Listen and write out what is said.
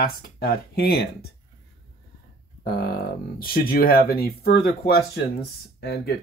Task at hand. Should you have any further questions and get